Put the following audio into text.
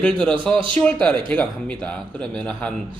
예를 들어서 10월 달에 개강합니다. 그러면 한